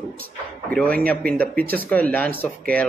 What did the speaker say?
Roots. Growing up in the picturesque lands of Kerala.